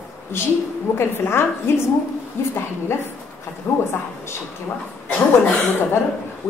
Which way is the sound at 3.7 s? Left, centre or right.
Left.